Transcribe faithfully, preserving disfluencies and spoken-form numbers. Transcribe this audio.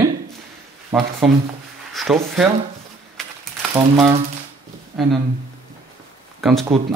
Macht vom Stoff her schon mal einen ganz guten